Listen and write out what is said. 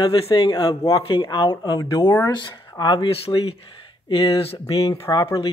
Another thing of walking out of doors, obviously, is being properly